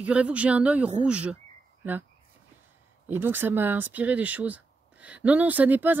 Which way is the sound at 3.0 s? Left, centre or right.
Centre.